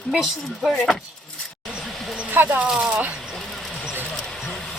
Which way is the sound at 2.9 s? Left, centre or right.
Centre.